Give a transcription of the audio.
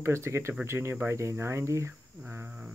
Is to get to Virginia by day 90.